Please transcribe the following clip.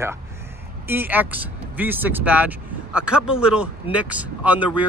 Yeah. EX V6 badge, a couple little nicks on the rear.